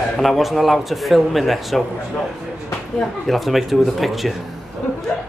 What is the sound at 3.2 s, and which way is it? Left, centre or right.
Speech, centre.